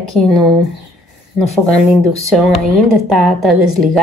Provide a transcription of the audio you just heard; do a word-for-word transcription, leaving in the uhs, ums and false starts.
Aqui no, no fogão de indução ainda, está, tá desligado.